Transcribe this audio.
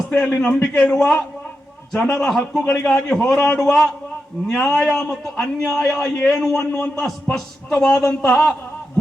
ವ್ಯವಸ್ಥೆಯಲ್ಲಿ ನಂಬಿಕೆ ಇರುವ, ಜನರ ಹಕ್ಕುಗಳಿಗಾಗಿ ಹೋರಾಡುವ, ನ್ಯಾಯ ಮತ್ತು ಅನ್ಯಾಯ ಏನು ಅನ್ನುವಂತಹ ಸ್ಪಷ್ಟವಾದಂತಹ.